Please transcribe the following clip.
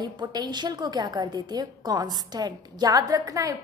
Potential को क्या कर देते हैं? कांस्टेंट। याद रखना है।